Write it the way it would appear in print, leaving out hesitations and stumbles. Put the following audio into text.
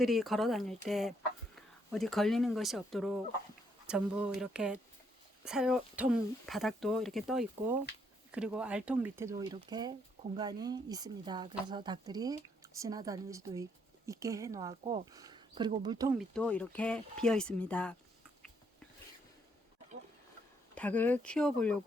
들이 걸어 다닐 때 어디 걸리는 것이 없도록 전부 이렇게 사료통 바닥도 이렇게 떠 있고, 그리고 알통 밑에도 이렇게 공간이 있습니다. 그래서 닭들이 지나다닐 수도 있게 해 놓았고, 그리고 물통 밑도 이렇게 비어 있습니다. 닭을 키워보려고.